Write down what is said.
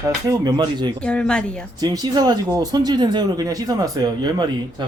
자, 새우 몇 마리죠 이거? 10마리요. 지금 씻어가지고 손질된 새우를 그냥 씻어놨어요. 10마리. 자,